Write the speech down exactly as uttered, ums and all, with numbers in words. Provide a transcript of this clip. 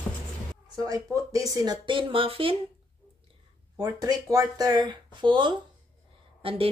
So I put this in a tin muffin for three quarter full, and then.